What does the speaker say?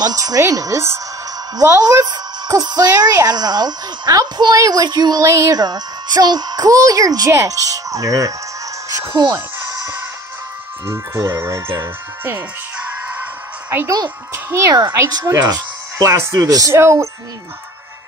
Trainers. Rolf, Clefairy, I don't know. I'll play with you later. So cool your jets. Yeah. Cool. You cool it right there. Ish. I don't care. I just want to blast through this. So.